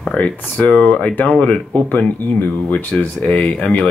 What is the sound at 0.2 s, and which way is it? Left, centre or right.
Speech, left.